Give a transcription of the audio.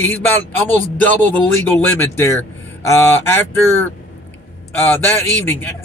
He's about almost double the legal limit there. After that evening,